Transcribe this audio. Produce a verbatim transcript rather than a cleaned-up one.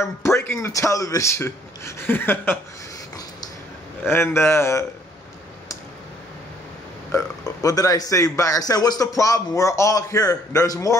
I'm breaking the television. And uh, what did I say back? I said, what's the problem? We're all here. There's more.